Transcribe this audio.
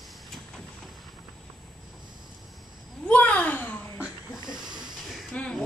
Wow!